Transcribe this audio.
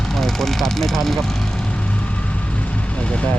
อ้อยคนตัดไม่ทันครับ เราจะได้